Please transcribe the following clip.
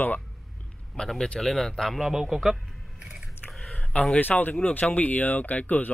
Ạ. Bản đặc biệt trở lên là 8 loa Bose cao cấp. Ở người sau thì cũng được trang bị cái cửa gió.